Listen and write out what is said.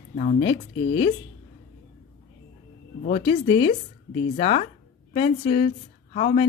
Now next is, what is this? These are pencils. How many?